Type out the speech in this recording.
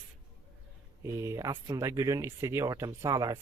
Aslında gülün istediği ortamı sağlarsanız.